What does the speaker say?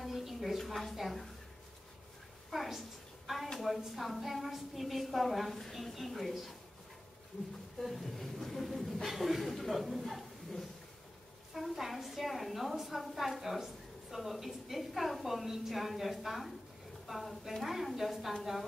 English myself. First, I watch some famous TV programs in English. Sometimes there are no subtitles, so it's difficult for me to understand. But when I understand the